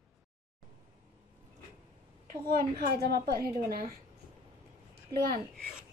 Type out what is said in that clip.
ทุกคนพลอยจะมาเปิดให้ดูนะ เลื่อน